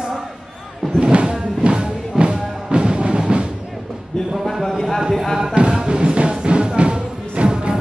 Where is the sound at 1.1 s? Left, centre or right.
Right.